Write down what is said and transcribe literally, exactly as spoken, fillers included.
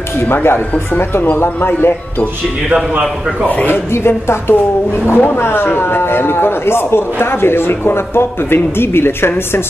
Chi magari quel fumetto non l'ha mai letto. Sì, è diventato come la Coca-Cola. È diventato un'icona, Sì, è un'icona pop, cioè, esportabile, un'icona pop vendibile, cioè nel senso.